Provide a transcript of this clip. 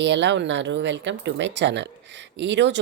ఎలా ఉన్నారు? Welcome to my channel. ఈరోజు